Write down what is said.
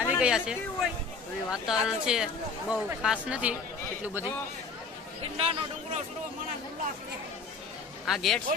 આવી ગયા છે. હવે વાતાવરણ છે બહુ ખાસ નથી એટલું બધું. આ ગેટ.